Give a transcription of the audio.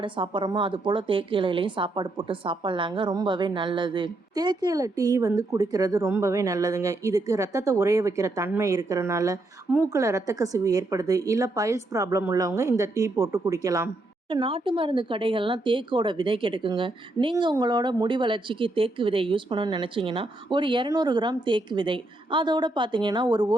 சாப்பிட்றோமோ அது போல் தேக்கு இலையிலையும் சாப்பாடு போட்டு சாப்பிட்லாங்க, ரொம்பவே நல்லது. தேக்கு இலை டீ வந்து குடிக்கிறது ரொம்பவே நல்லதுங்க. இதுக்கு ரத்தத்தை உறைய வைக்கிற தன்மை இருக்கிறனால மூக்கில் ரத்த கசிவு ஏற்படுது, இல்லை பைல்ஸ் ப்ராப்ளம் உள்ளவங்க இந்த டீ போட்டு குடிக்கலாம். நாட்டு மருந்து கடைகள்லாம் தேக்கோட விதை கிடைக்குங்க. நீங்கள் உங்களோட முடி வளர்ச்சிக்கு தேக்கு விதை யூஸ் பண்ணணும்னு நினச்சிங்கன்னா ஒரு 200 கிராம் தேக்கு விதை, அதோட பார்த்தீங்கன்னா ஒரு